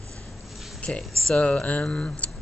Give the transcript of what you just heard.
Okay, so.